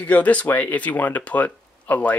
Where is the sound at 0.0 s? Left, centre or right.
Centre.